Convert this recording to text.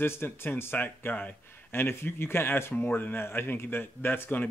Consistent 10 sack guy. And if you can't ask for more than that, I think that that's going to